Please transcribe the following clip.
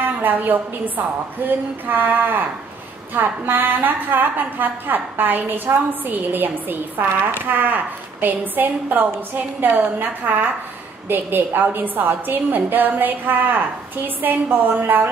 างแล้วยกดินสอขึ้นค่ะ ถัดมานะคะบรรทัดถัดไปในช่องสี่เหลี่ยมสีฟ้าค่ะ เป็นเส้นตรงเช่นเดิมนะคะ เด็กๆเอาดินสอจิ้มเหมือนเดิมเลยค่ะ ที่เส้นบนแล้ว